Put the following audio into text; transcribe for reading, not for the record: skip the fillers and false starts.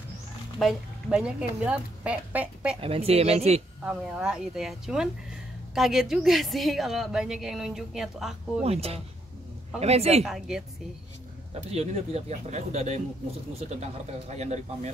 Banyak yang bilang P P P bisa MNC, MNC. Jadi Pamela gitu ya. Cuman kaget juga sih kalau banyak yang nunjuknya tuh aku gitu. Aku MNC. juga kaget sih. Tapi sejauh ini dari pihak-pihak terkait udah ada yang ngusut-ngusut tentang harta kekayaan dari Pamela.